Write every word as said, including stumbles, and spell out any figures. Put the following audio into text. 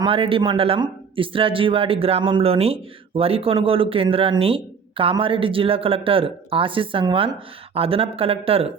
కామారెడ్డి మండలం ఇస్రాజీవాడి గ్రామంలోని వరి కొనుగోలు కేంద్రాన్ని కామారెడ్డి జిల్లా కలెక్టర్ ఆశీష్ సంగ్వాన్, అదనపు కలెక్టర్.